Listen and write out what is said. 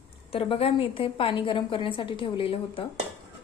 तर बघा, मी इथे पाणी गरम करण्यासाठी ठेवलेलं होतं.